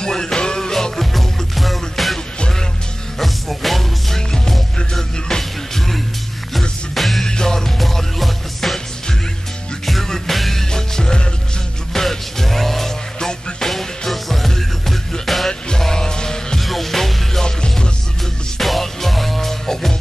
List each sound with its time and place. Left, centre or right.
0.0 s music: left; by 2.1 s centre
3.2 s music: centre
5.3 s music: centre
7.0 s music: centre
7.2 s music: left
7.8 s music: centre
10.0 s music: centre
13.2 s music: centre
13.7 s music: centre
15.8 s music: centre
16.5 s music: centre
17.5 s music: left
18.6 s music: centre